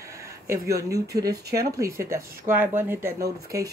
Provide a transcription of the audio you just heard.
If you're new to this channel, please hit that subscribe button, hit that notification.